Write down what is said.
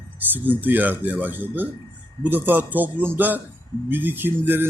Sıkıntı yaratmaya başladı. Bu defa toplumda birikimlerin